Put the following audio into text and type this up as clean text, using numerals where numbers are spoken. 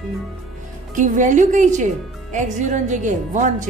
કે વેલ્યુ કઈ છે? એક્સ ઝીરોની જગ્યાએ વન છે.